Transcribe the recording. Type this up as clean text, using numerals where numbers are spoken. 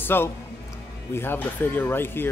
So we have the figure right here.